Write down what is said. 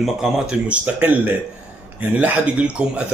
المقامات المستقلة، يعني لا حد يقول لكم.